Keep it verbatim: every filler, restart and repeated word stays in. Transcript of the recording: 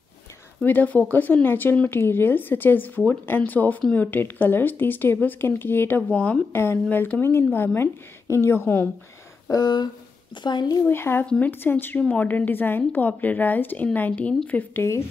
With a focus on natural materials such as wood and soft muted colors, these tables can create a warm and welcoming environment in your home. Uh, finally, we have mid-century modern design popularized in nineteen fifties.